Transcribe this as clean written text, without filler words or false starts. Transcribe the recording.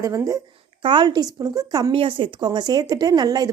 அது வந்து 1/4 டீஸ்பூனுக்கு கம்மியாக சேர்த்துக்கோங்க. சேர்த்துட்டு நல்லா இது.